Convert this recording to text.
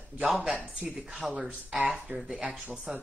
Y'all got to see the colors after the actual